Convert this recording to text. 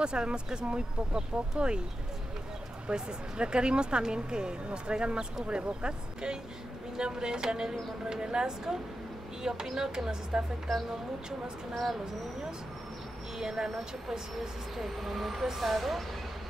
Sabemos que es muy poco a poco y pues requerimos también que nos traigan más cubrebocas. Okay, mi nombre es Yaneli Monroy Velasco y opino que nos está afectando mucho, más que nada a los niños, y en la noche pues sí es como muy pesado.